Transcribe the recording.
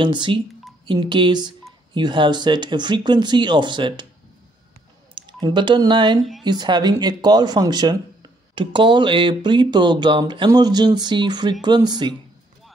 Frequency in case you have set a frequency offset. And button 9 is having a call function to call a pre-programmed emergency frequency.